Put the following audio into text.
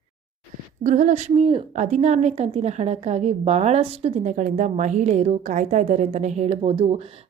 ಗೃಹಲಕ್ಷ್ಮಿ 16ನೇ ಕಂತಿನ ಹಣಕ್ಕಾಗಿ ಬಹಳಷ್ಟು ದಿನಗಳಿಂದ ಮಹಿಳೆಯರು ಕಾಯ್ತಾ ಇದ್ದಾರೆ ಅಂತಲೇ ಹೇಳ್ಬೋದು.